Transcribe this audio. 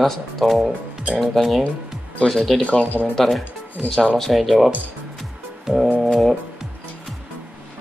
Atau pengen ditanyain, tulis aja di kolom komentar ya. Insya Allah saya jawab.